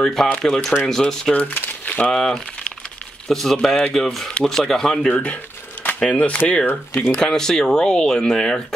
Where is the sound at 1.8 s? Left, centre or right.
Left.